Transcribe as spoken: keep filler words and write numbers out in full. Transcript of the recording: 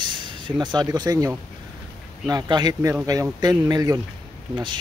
Sinasabi ko sa inyo na kahit meron kayong ten million na.